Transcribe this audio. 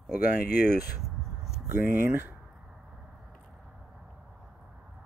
We're going to use green.